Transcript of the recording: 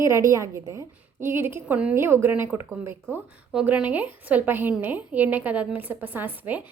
ರೆಡಿಯಾಗಿದೆ. ಈಗ ಇದಕ್ಕೆ ಕೊನೆಯಲ್ಲಿ ಒಗ್ಗರಣೆ ಕೊಟ್ಕೊಬೇಕು. ಒಗ್ಗರಣೆಗೆ ಸ್ವಲ್ಪ ಎಣ್ಣೆ, ಎಣ್ಣೆ ಕಾದಾದ್ಮೇಲೆ ಸ್ವಲ್ಪ ಸಾಸಿವೆ.